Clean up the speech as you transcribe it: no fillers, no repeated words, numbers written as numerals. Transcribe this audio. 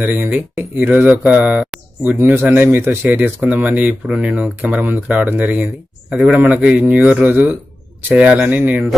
జరిగింది. ఈరోజు ఒక గుడ్ న్యూస్ అనేది మీతో షేర్ చేసుకుందామని ఇప్పుడు నేను కెమెరా ముందుకు రావడం జరిగింది. అది కూడా మనకు ఈ న్యూ ఇయర్ రోజు చేయాలని నేను.